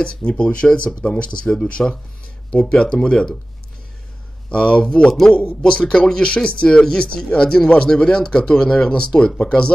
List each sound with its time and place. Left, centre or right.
0.0 s speech: left
4.5 s speech: left